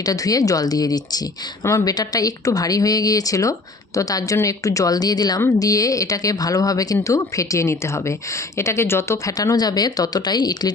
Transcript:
ধুয়ে জল দিয়ে দিচ্ছি। আমার বেটারটা একটু ভারী হয়ে গিয়েছিল, তো তার জন্য একটু জল দিয়ে দিলাম। দিয়ে এটাকে ভালোভাবে কিন্তু ফেটিয়ে নিতে হবে। এটাকে যত ফেটানো যাবে ততটাই ইডলি।